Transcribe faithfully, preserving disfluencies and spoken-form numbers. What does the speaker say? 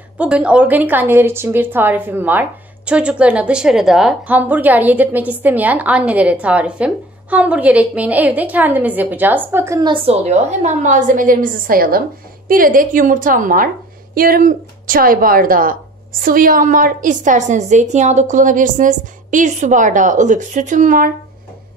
Bugün organik anneler için bir tarifim var. Çocuklarına dışarıda hamburger yedirtmek istemeyen annelere tarifim. Hamburger ekmeğini evde kendimiz yapacağız. Bakın nasıl oluyor. Hemen malzemelerimizi sayalım. Bir adet yumurtam var. Yarım çay bardağı sıvı yağım var. İsterseniz zeytinyağı da kullanabilirsiniz. Bir su bardağı ılık sütüm var.